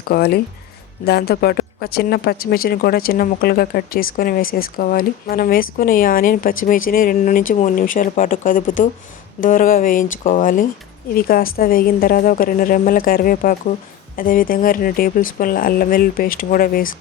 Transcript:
దాంతోపాటు ఒక చిన్న పచ్చిమిర్చిని కూడా చిన్న ముక్కలుగా కట్ చేసుకొని వేసేసుకోవాలి. మనం వేసుకున్న ఈ ఆనియన్ పచ్చిమిర్చిని 2 నుంచి 3 నిమిషాల పాటు కదుపుతూ దోరగా వేయించుకోవాలి. ఇవి కాస్త వేగిన తర్వాత ఒక 2 రెమ్మల కరివేపాకు, అదేవిధంగా 2 టేబుల్ స్పూన్ల అల్లం వెల్లుల్లి పేస్ట్ కూడా.